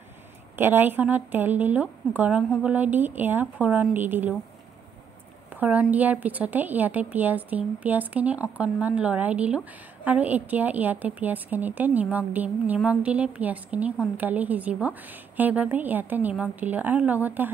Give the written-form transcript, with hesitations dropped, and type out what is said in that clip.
কেৰাহীখনত তেল দিলোঁ, গৰম হ'বলৈ দি এয়া ফোৰণ দি দিলোঁ। ফোৰণ দিয়াৰ পিছতে ইয়াতে পিঁয়াজ দিম। পিঁয়াজখিনি অকণমান লৰাই দিলোঁ আৰু এতিয়া ইয়াতে পিঁয়াজখিনিতে নিমখ দিম। নিমখ দিলে পিঁয়াজখিনি সোনকালে সিজিব, সেইবাবে ইয়াতে নিমখ দিলোঁ আৰু লগতে।